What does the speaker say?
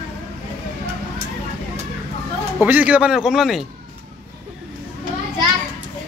অভিজিৎ, কিতা বানার, কমলা নি?